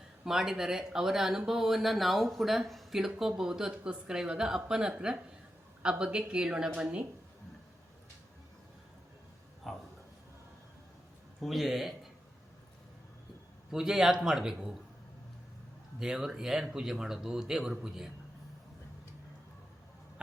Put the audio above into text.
ಮಾಡಿದ್ದಾರೆ. ಅವರ ಅನುಭವವನ್ನು ನಾವು ಕೂಡ ತಿಳ್ಕೋಬಹುದು. ಅದಕ್ಕೋಸ್ಕರ ಇವಾಗ ಅಪ್ಪನ ಹತ್ರ ಆ ಬಗ್ಗೆ ಕೇಳೋಣ ಬನ್ನಿ. ಹೌದು, ಪೂಜೆ ಯಾಕೆ ಮಾಡಬೇಕು? ದೇವರು ಏನು ಪೂಜೆ ಮಾಡೋದು? ದೇವರ ಪೂಜೆಯನ್ನು.